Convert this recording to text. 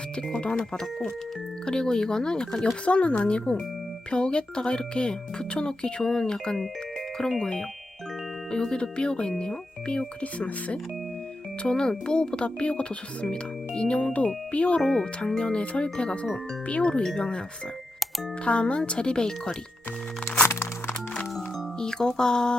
스티커도 하나 받았고, 그리고 이거는 약간 엽서는 아니고 벽에다가 이렇게 붙여놓기 좋은 약간 그런 거예요. 여기도 삐오가 있네요. 삐오 크리스마스. 저는 뽀오보다 삐오가 더 좋습니다. 인형도 삐오로 작년에 서입해 가서 삐오로 입양하였어요. 다음은 제리베이커리. 이거가